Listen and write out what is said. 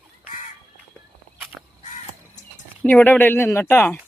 ഇനി ഇവിടെ എവിടെയെങ്കിലും നിന്നിട്ടോ.